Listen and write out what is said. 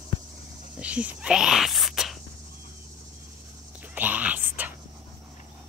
She's fast. Fast.